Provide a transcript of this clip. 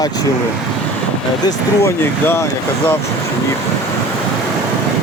Бачили. Дистронік, да, я казав, що чи ні.